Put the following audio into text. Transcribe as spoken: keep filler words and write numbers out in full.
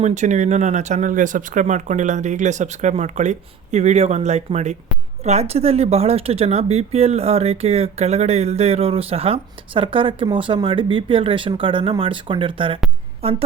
ಮುಂಚೆ ನೀವು ಇನ್ನೂ ನನ್ನ ಚಾನಲ್ಗೆ ಸಬ್ಸ್ಕ್ರೈಬ್ ಮಾಡ್ಕೊಂಡಿಲ್ಲ ಅಂದರೆ ಈಗಲೇ ಸಬ್ಸ್ಕ್ರೈಬ್ ಮಾಡ್ಕೊಳ್ಳಿ, ಈ ವಿಡಿಯೋಗೆ ಒಂದು ಲೈಕ್ ಮಾಡಿ. ರಾಜ್ಯದಲ್ಲಿ ಬಹಳಷ್ಟು ಜನ B P L ರೇಖೆಯ ಕೆಳಗಡೆ ಇಲ್ಲದೆ ಇರೋರು ಸಹ ಸರ್ಕಾರಕ್ಕೆ ಮೋಸ ಮಾಡಿ B P L ration ಕಾರ್ಡನ್ನು ಮಾಡಿಸಿಕೊಂಡಿರ್ತಾರೆ. ಅಂತ.